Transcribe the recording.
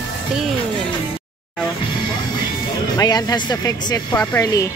Team. My aunt has to fix it properly.